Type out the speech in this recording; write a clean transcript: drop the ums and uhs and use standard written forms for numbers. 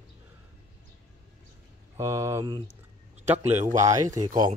Chất liệu vải thì còn.